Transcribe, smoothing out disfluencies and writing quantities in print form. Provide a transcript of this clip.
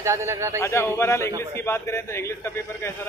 ज़्यादा लग रहा था। अच्छा, ओवरऑल इंग्लिश की बात करें तो इंग्लिश का पेपर कैसा रहा?